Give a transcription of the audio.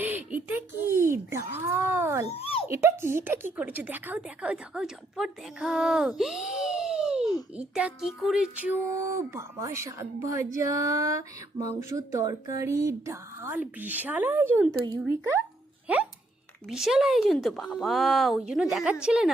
এটা কি ডাল? এটা কি করেছো? দেখাও দেখাও দেখাও, ঝটপট দেখাও। এটা কি করেছো বাবা? শাক ভাজা, মাংস তরকারি, ডাল, বিশাল আয়োজন তো ইউভিকা। হ্যাঁ, বিশাল আয়োজন তো বাবা, ওই জন্য দেখাচ্ছিলে না।